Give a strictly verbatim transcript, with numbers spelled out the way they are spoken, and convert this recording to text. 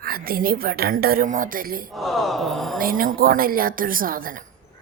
അതിനിവിടണ്ടൊരു മുതല്, ഒന്നിനും കോണില്ലാത്തൊരു സാധനം.